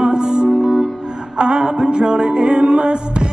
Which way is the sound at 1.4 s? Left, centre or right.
Right.